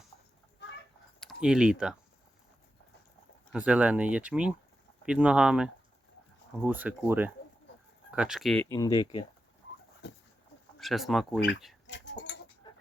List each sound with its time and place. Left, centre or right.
1.2 s speech: centre
3.5 s speech: centre
8.7 s speech: centre
10.0 s a sound: left
10.8 s speech: centre
11.3 s speech: left
11.9 s a sound: left
12.7 s chicken: centre